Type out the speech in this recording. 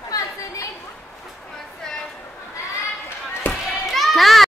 Come on, Sydney. Come on, Sid.